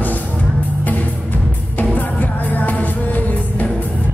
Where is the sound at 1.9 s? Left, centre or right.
Left.